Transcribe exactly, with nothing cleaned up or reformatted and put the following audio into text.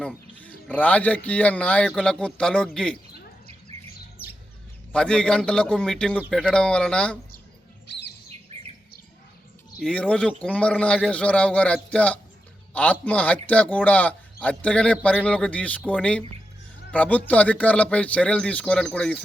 రాజకీయ నాయకులకు తలొగ్గి పది గంటలకు మీటింగు పెట్టడం వలన ఈరోజు కుమ్మరి నాగేశ్వరరావు గారి హత్య, ఆత్మహత్య కూడా హత్యగానే పరిగణలోకి తీసుకొని ప్రభుత్వ అధికారులపై చర్యలు తీసుకోవాలని కూడా ఈ.